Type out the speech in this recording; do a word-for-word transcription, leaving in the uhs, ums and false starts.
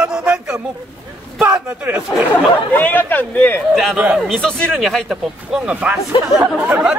あのなんかもうバーンなっとるやつ。映画館で、じゃあ、あの味噌汁に入ったポップコーンがバシャーン。